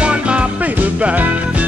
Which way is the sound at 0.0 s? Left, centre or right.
Right.